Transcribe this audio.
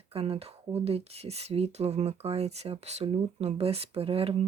Надходить, світло вмикається абсолютно безперервно.